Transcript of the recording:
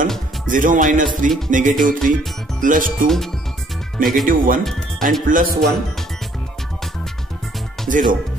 0 minus 3, negative 3, plus 2, negative 1 and plus 1, 0.